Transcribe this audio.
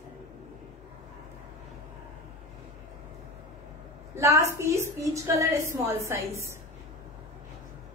Last piece, peach color, small size.